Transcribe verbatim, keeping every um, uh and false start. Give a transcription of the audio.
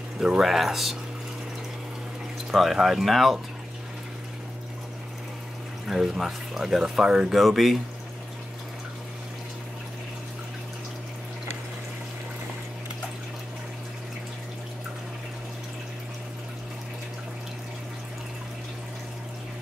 The wrasse. It's probably hiding out. There's my, I got a fire goby.